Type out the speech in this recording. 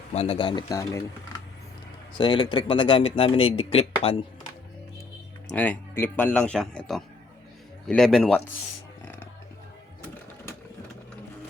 Fan na gamit namin. So yung electric fan na gamit namin ay the clip fan. Ay, clip fan lang siya. Ito. 11 watts.